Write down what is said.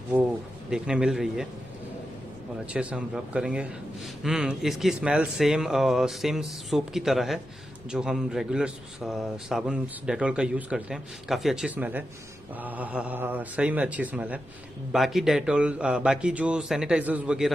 वो देखने मिल रही है। और अच्छे से हम रब करेंगे। इसकी smell same soap की तरह है जो हम रेगुलर साबुन डेटॉल का यूज़ करते हैं। काफ़ी अच्छी स्मेल है, सही में अच्छी स्मेल है। बाकी डेटॉल, बाकी जो सैनिटाइजर्स वगैरह।